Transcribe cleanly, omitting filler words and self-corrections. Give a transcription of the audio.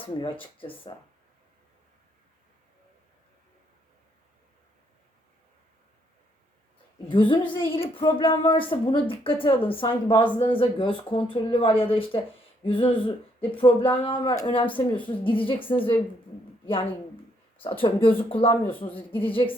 Açıkçası. Gözünüzle ilgili problem varsa buna dikkate alın. Sanki bazılarınıza göz kontrolü var ya da işte gözünüzde problemler var, önemsemiyorsunuz. Gideceksiniz ve yani atıyorum gözlük kullanmıyorsunuz. Gideceksiniz.